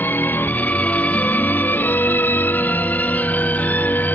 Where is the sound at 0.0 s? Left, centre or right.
Left.